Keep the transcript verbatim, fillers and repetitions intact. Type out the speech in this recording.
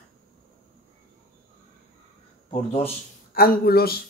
Por dos ángulos.